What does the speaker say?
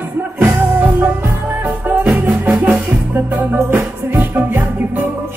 Смотрел, но мало что видел, я часто тонул в слишком ярких лучах.